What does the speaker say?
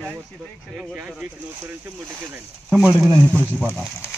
100% जाईल. 100% जाईल ही परिस्थिती पाहता.